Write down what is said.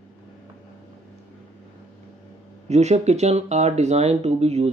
U-shape kitchen are designed to be